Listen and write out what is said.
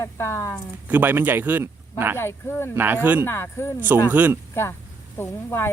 ตกต่าง คือใบมันใหญ่ขึ้น ใบใหญ่ขึ้น หนาขึ้น หนาขึ้น สูงขึ้น ค่ะ สูงไว